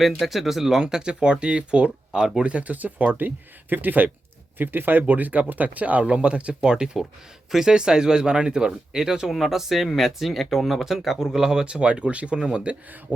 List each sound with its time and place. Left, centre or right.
0.0 s speech: centre
11.6 s speech: right
13.1 s speech: right